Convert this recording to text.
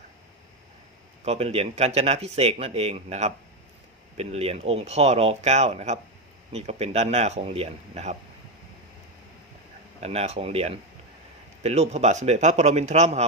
ก็เป็นเหรียญกาญจนาภิเษกนั่นเองนะครับ เป็นเหรียญองค์พ่อรอเก้านะครับ นี่ก็เป็นด้านหน้าของเหรียญนะครับ ด้านหน้าของเหรียญ เป็นรูปพระบาทสมเด็จพระปรมินทรมหา